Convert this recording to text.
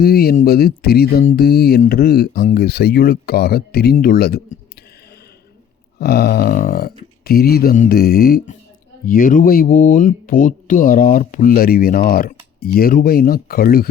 என்பது திரிதந்து என்று அங்கு செய்யுளுக்காக திரிந்துள்ளது. திரிதந்து எருவை போல் போத்து அறார் புல்லறிவினார். எருவைனா கழுகு.